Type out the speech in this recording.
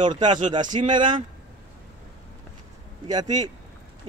Εορτάζοντας σήμερα, γιατί